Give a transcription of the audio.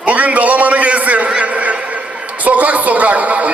Bugün Dalaman'ı gezdim. Sokak sokak.